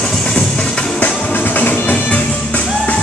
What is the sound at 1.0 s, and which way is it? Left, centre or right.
Music, left.